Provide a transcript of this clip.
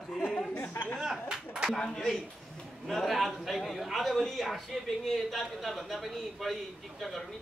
नत्र आज छैन यो। आजभोलि हाँस्य व्यङ्ग्य यता त्यता भन्दा पनि बढी टिकटकहरू नि।